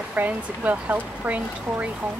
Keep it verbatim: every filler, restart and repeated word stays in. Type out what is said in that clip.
Friends will help bring Tori home.